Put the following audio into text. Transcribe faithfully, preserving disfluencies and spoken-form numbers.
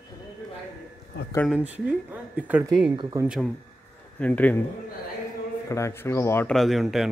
అక్కడ నుంచి ఇక్కడికి ఇంకా కొంచెం ఎంట్రీ ఉంది. ఇక్కడ యాక్చువల్గా వాటర్ అది ఉంటాయి.